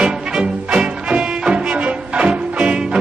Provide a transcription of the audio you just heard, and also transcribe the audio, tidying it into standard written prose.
(no speech)